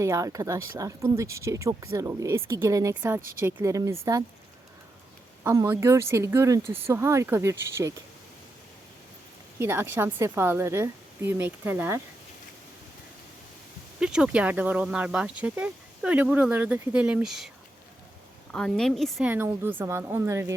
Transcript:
Arkadaşlar. Bunun da çiçeği çok güzel oluyor. Eski geleneksel çiçeklerimizden. Ama görseli, görüntüsü harika bir çiçek. Yine akşam sefaları büyümekteler. Birçok yerde var onlar bahçede. Böyle buraları da fidelemiş annem. İsteyen olduğu zaman onlara verir.